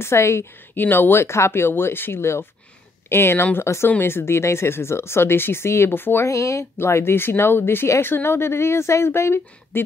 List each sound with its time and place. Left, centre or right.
0.0 s speech: left
0.7 s speech: left
6.2 s speech: left